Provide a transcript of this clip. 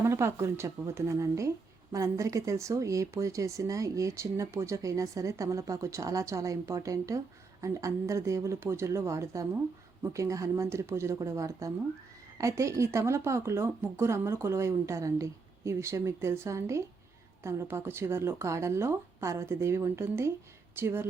తమలపాకు గురించి చెప్పబోతున్నానండి. మనందరికీ తెలుసు, ఏ పూజ చేసినా, ఏ చిన్న పూజకైనా సరే తమలపాకు చాలా చాలా ఇంపార్టెంట్. అండ్ అందరి దేవుళ్ళ పూజల్లో వాడతాము, ముఖ్యంగా హనుమంతుడి పూజలో కూడా వాడతాము. అయితే ఈ తమలపాకులో ముగ్గురు అమ్మలు కొలువై ఉంటారండి. ఈ విషయం మీకు తెలుసా అండి? తమలపాకు చివర్లో కాడల్లో పార్వతీదేవి ఉంటుంది, చివర్లో.